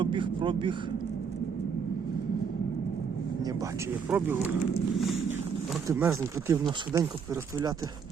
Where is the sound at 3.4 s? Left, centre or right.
Centre.